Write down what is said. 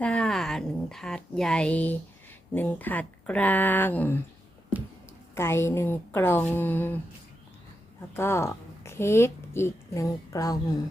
ซ่าหนึ่งถาดใหญ่ หนึ่งถาดกลาง ไก่หนึ่งกล่อง แล้วก็เค้กอีกหนึ่งกล่อง